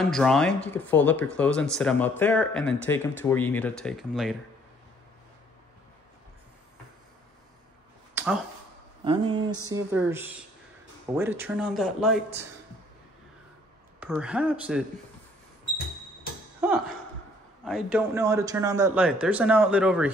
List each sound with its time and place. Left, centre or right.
0.1 s speech: centre
8.1 s a sound: centre
9.0 s speech: centre
13.9 s speech: centre
17.6 s speech: centre